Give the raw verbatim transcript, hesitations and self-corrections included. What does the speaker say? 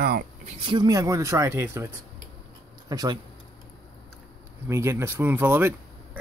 Now, if you excuse me, I'm going to try a taste of it. Actually, me getting a spoonful of it.